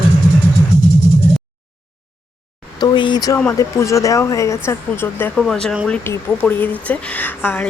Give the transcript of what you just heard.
তো এই যে আমাদের পুজো দেওয়া হয়ে গেছে, আর পুজোর দেখো বজরংবলী টিপও পরিয়ে দিচ্ছে। আর